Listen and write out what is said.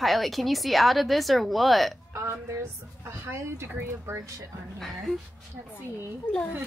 Pilot, can you see out of this or what? There's a high degree of bird shit on here. Can't see. Hello.